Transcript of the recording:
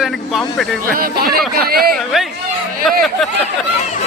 దానికి బాంబు పెట్టేసి.